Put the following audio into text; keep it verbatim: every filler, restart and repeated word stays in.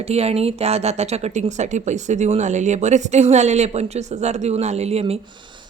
आणि त्या दाताच्या कटिंगसाठी पैसे देऊन आलेली आहे, बरेच देऊन आलेले आहे, पंचवीस हजार देऊन आलेली आहे मी.